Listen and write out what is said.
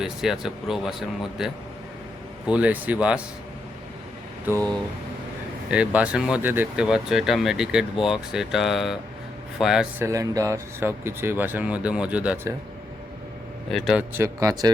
AC আছে পুরো বাসের মধ্যে, ফুল এসি বাস। তো এই বাসের মধ্যে দেখতে পাচ্ছ এটা মেডিকেট বক্স, এটা ফায়ার সিলিন্ডার, সব কিছু এই বাসের মধ্যে মজুদ আছে। এটা হচ্ছে কাঁচের।